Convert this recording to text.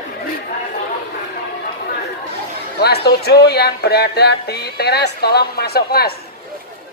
Kelas 7 yang berada di teras tolong masuk kelas.